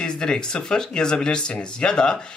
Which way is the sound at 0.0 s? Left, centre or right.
Left.